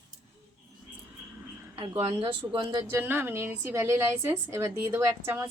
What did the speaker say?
আর গন্ধ সুগন্ধের জন্য আমি নিয়ে নিচ্ছি ভ্যানিলা এসেন্স। এবার দিয়ে দেবো 1 চামচ।